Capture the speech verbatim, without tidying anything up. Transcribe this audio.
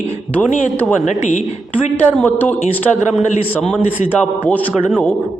ಧ್ವನಿ ಎತ್ತುವ ನಟಿ ಟ್ವಿಟ್ಟರ್ ಮತ್ತು ಇನ್ಸ್ಟಾಗ್ರಾಂನಲ್ಲಿ ಸಂಬಂಧಿಸಿದ ಪೋಸ್ಟ್ಗಳನ್ನು.